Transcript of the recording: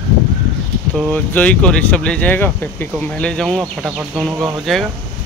तो जोई को ऋषभ ले जाएगा, पेपी को मैं ले जाऊंगा, फटाफट दोनों का हो जाएगा।